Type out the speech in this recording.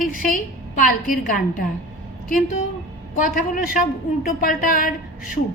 ঠিক সেই পালকির গানটা, কিন্তু কথাগুলো সব উল্টোপাল্টা আর সুর।